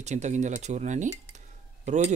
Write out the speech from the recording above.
చింతగింజల చూర్ణాన్ని రోజు.